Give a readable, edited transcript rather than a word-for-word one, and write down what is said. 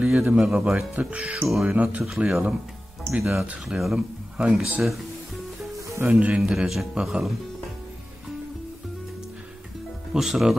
57 megabaytlık şu oyuna tıklayalım. Bir daha tıklayalım. Hangisi önce indirecek bakalım. Bu sırada.